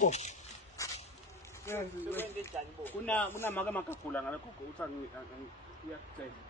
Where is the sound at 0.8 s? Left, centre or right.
Centre.